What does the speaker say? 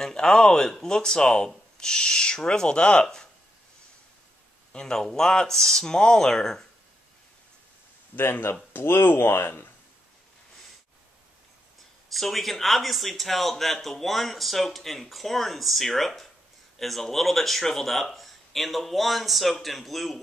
And oh, it looks all shriveled up and a lot smaller than the blue one. So we can obviously tell that the one soaked in corn syrup is a little bit shriveled up, and the one soaked in blue